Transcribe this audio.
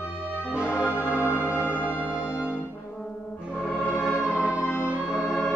(no speech)